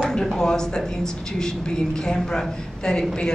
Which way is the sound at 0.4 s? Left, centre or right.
Centre.